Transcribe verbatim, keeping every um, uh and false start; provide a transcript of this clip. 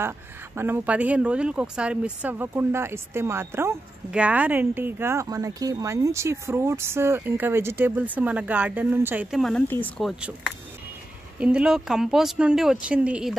మనము పదిహేను రోజులకు ఒకసారి మిస్ అవ్వకుండా ఇస్తే మాత్రం గ్యారంటీగా మనకి మంచి ఫ్రూట్స్ ఇంకా వెజిటేబుల్స్ మన గార్డెన్ నుంచి అయితే మనం తీసుకోవచ్చు. ఇందులో కంపోస్ట్ నుండి వచ్చింది ఈ.